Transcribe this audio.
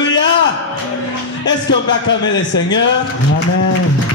Alléluia. Est-ce qu'on peut acclamer le Seigneur? Amen.